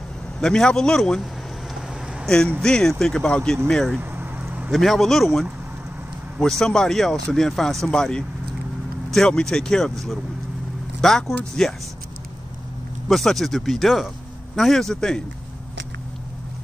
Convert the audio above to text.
Let me have a little one and then think about getting married. Let me have a little one with somebody else and then find somebody to help me take care of this little one. Backwards, yes. But such is the B-dub. Now here's the thing.